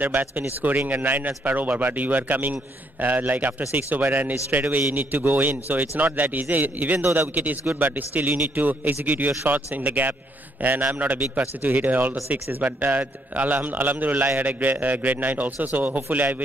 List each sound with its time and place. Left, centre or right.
0.0 s a man's voice: right